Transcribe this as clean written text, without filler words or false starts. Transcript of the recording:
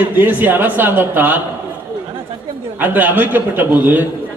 தேசிய அரசாங்கத்தால் அன்று அமைக்கப்பட்ட போது.